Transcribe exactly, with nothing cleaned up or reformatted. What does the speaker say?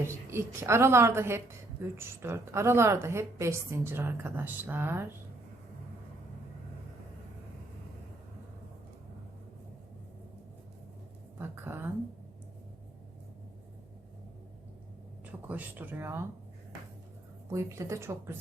iki, aralarda hep üç, dört, aralarda hep beş zincir arkadaşlar. Bakın. Çok hoş duruyor. Bu iple de çok güzel.